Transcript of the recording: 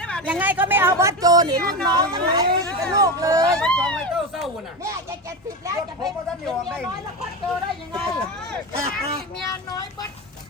ยังไงก็ไม่เอาบอสโจนี่ลูกน้องทั้งหลายเป็นลูกเลย จองไว้เต้าเศร้าน่ะ แม่จะ70แล้วจะไปเป็นเมียน้อยแล้วบอสโจได้ยังไง เมียน้อยบัด